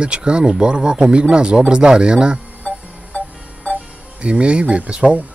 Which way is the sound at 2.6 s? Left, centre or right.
Left.